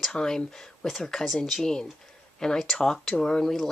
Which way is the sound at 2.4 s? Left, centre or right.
Centre.